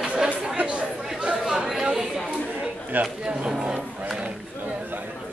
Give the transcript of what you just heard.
Yeah.